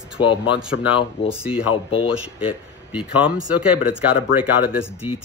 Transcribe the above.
12 months from now. We'll see how bullish it becomes, okay? But it's got to break out of this DTE.